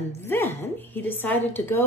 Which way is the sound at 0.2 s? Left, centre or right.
Centre.